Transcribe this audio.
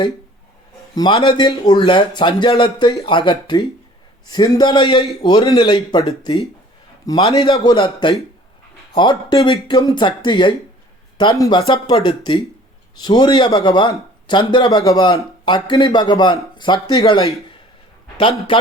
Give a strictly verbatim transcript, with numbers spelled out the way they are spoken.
மனதில் உள்ள சஞ்சலத்தை அகற்றி சிந்தனையை ஒருநிலைப்படுத்தி மனிதகுலத்தை ஆட்டுவிக்கும் சக்தியை தன் வசப்படுத்தி சூரிய பகவான், சந்திர பகவான், அக்னி பகவான் சக்திகளை தன்.